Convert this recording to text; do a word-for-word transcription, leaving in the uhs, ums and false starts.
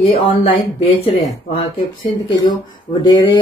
ये ऑनलाइन बेच रहे हैं वहाँ के सिंध के जो वडेरे।